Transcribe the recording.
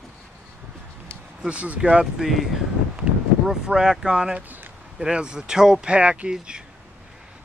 This has got the roof rack on it. It has the tow package.